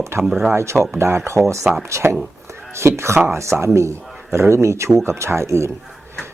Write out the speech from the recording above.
ทำร้ายชอบด่าทอสาปแช่ง คิดฆ่าสามี หรือมีชู้กับชายอื่น